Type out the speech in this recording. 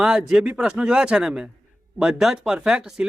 જે બી પ્રશ્નો જોયા છે ને મેં, બધા જ પરફેક્ટ.